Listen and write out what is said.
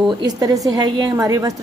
तो इस तरह से है ये हमारे वस्त्र।